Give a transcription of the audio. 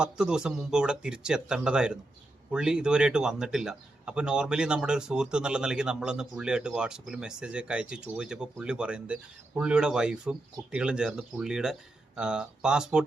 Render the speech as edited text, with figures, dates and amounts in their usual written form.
10 ദിവസം മുമ്പ് ഇവിടെ തിരിച്ചെത്തേണ്ടതായിരുന്നു. പുള്ളി ഇതുവരെയായിട്ട് വന്നിട്ടില്ല. അപ്പോൾ നോർമലി നമ്മുടെ ഒരു സുഹൃത്ത് എന്നുള്ള നിലയ്ക്ക് നമ്മളൊന്ന് പുള്ളിയായിട്ട് വാട്സപ്പിൽ മെസ്സേജ് ഒക്കെ അയച്ച് ചോദിച്ചപ്പോൾ പുള്ളി പറയുന്നത് പുള്ളിയുടെ വൈഫും കുട്ടികളും ചേർന്ന് പുള്ളിയുടെ പാസ്പോർട്ട്.